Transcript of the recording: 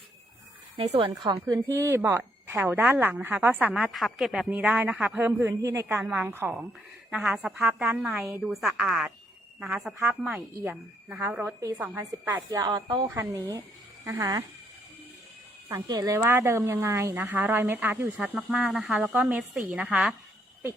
ในส่วนของพื้นที่เบาะแถวด้านหลังนะคะ ก็สามารถพับเก็บแบบนี้ได้นะคะ เพิ่มพื้นที่ในการวางของนะคะ สภาพด้านในดูสะอาดนะคะ สภาพใหม่เอี่ยมนะคะ รถปี 2018 เกียร์ออโต้คันนี้นะคะ สังเกตเลยว่าเดิมยังไงนะคะ รอยเม็ดอาร์คอยู่ชัดมากๆนะคะ แล้วก็เม็ดสีนะคะ ติด